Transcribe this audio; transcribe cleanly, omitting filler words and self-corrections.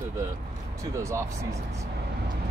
To those off seasons.